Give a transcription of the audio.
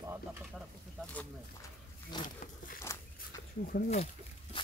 بعد دا پتھر رکھو، سدھا گم ہے۔